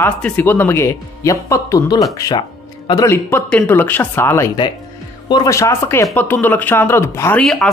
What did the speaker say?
ಆಸ್ತಿ ಸಿಗೋದು ನಮಗೆ 71 ಲಕ್ಷ, ಅದರಲ್ಲಿ 28 ಲಕ್ಷ ಸಾಲ ಇದೆ. ಓರ್ವ ಶಾಸಕ 71 ಲಕ್ಷ ಅಂದ್ರೆ ಅದು ಭಾರಿ.